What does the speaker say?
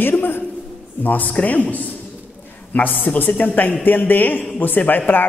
Afirma, nós cremos. Mas se você tentar entender, você vai para